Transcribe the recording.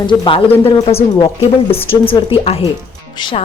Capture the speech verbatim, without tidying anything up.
म्हणजे बालगंधर्वपासून वॉकेबल डिस्टन्सवरती आहे. खूप शांत.